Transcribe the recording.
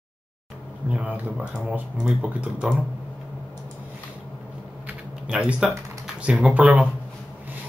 Y ahora le bajamos muy poquito el tono. Y ahí está, sin ningún problema.